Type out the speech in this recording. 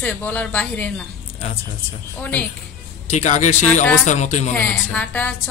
বলার বাহিরে না। আচ্ছা আচ্ছা, অনেক ঠিক আগের সেই অবস্থার মতোই মনে হচ্ছে। হাঁটা।